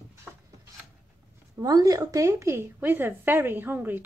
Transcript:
One little baby with a very hungry